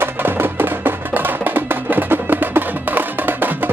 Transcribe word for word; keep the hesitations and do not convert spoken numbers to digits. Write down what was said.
(no speech)